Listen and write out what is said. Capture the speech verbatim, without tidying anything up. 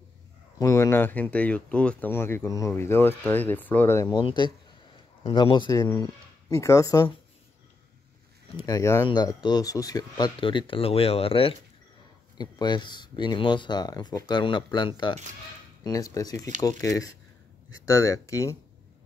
Muy buena gente de YouTube, estamos aquí con un nuevo video, esta es de Flora de Monte. Andamos en mi casa. Allá anda todo sucio el patio, ahorita lo voy a barrer. Y pues vinimos a enfocar una planta en específico que es esta de aquí.